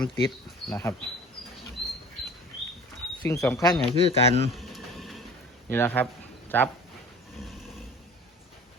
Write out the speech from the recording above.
ติดนะครับ สิ่งสำคัญก็คือการ นี่แหละครับ จับ